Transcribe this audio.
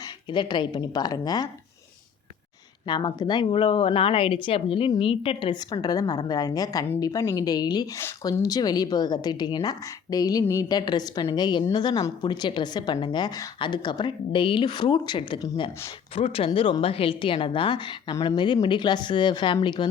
இதை ட்ரை பண்ணி பாருங்கள். நமக்கு தான் இவ்வளோ நாள் ஆகிடுச்சு அப்படின்னு சொல்லி நீட்டாக ட்ரெஸ் பண்ணுறதை மறந்துடாதீங்க. கண்டிப்பாக நீங்கள் டெய்லி கொஞ்சம் வெளியே போக கற்றுக்கிட்டிங்கன்னா டெய்லி நீட்டாக ட்ரெஸ் பண்ணுங்கள். என்னதான் நமக்கு பிடிச்ச ட்ரெஸ்ஸை பண்ணுங்கள். அதுக்கப்புறம் டெய்லி ஃப்ரூட்ஸ் எடுத்துக்கோங்க. ஃப்ரூட்ஸ் வந்து ரொம்ப ஹெல்த்தியானது தான். நம்மளை மாரி மிடில் கிளாஸ் ஃபேமிலிக்கு வந்து.